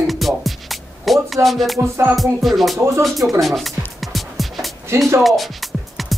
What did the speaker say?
度交通安全ポスターコンクールの表彰式を行います。新賞。